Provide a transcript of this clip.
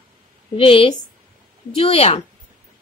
20 જોયા.